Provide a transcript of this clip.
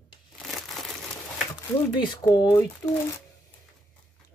Um biscoito.